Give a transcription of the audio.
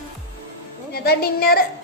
ഇന്നത്തെ ഡിന്നർ.